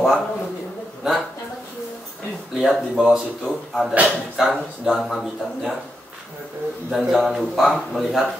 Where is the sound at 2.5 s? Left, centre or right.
Centre.